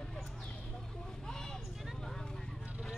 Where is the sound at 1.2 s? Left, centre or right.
Centre.